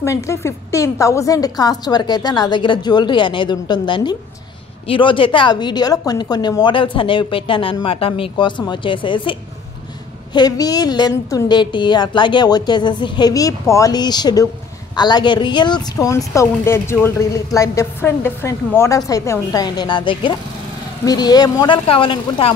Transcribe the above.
Approximately 15,000 cost వరకు అయితే నా దగ్గర జ్యువెలరీ అనేది ఉంటుందండి. ఈరోజైతే ఆ వీడియోలో కొన్ని కొన్ని మోడల్స్ అనేవి పెట్టాను అనమాట మీకోసం. వచ్చేసేసి హెవీ లెంత్ ఉండేటి, అట్లాగే వచ్చేసేసి హెవీ పాలిష్డ్, అలాగే రియల్ స్టోన్స్తో ఉండే జ్యువెలరీలు, ఇట్లా different different models అయితే ఉంటాయండి నా దగ్గర. మీరు ఏ మోడల్ కావాలనుకుంటే ఆ